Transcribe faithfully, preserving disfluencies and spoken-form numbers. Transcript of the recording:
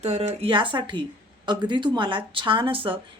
तर यासाठी अगदी तुम्हाला छान असं.